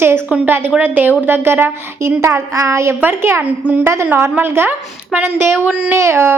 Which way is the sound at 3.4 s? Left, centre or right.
Right.